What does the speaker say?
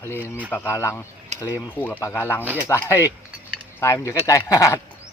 ทะเลมีปะการัง ทะเลมันคู่กับปะการังไม่ใช่ทราย ทรายมันอยู่แค่ชายหาด